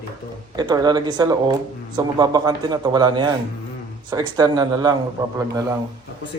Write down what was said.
Dito. Ito, ilalagay sa loob. So, mababakante na to, wala na yan. So, external na lang, magpa-plug na lang. Tapos.